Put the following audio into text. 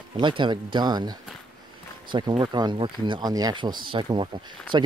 I'd like to have it done so I can work on working on the actual, so I can